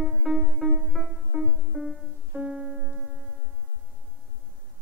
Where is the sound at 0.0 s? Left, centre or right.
Centre.